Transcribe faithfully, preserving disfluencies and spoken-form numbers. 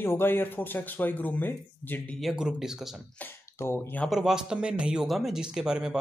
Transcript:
होगा air force x Y group में जिड्डी या ग्रुप डिस्कशन। तो यहाँ पर वास्तव में नहीं होगा, मैं जिसके बारे में बात।